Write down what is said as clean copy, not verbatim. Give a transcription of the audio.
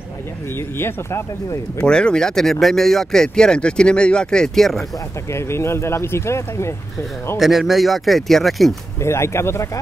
Allá, y eso estaba perdido ahí. Por eso, mira, tener medio acre de tierra, entonces tiene medio acre de tierra. Hasta que vino el de la bicicleta y me dijo, no, tener medio acre de tierra aquí. Le dije, hay que otra casa.